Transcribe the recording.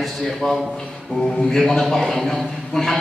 Xwe û mêvanê xwe hemiyan hûn.